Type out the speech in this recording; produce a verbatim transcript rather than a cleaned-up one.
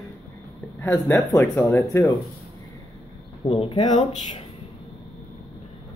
It has Netflix on it too. Little couch.